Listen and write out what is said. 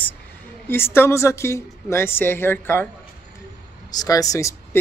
Estamos aqui na SR Aircar. Os carros são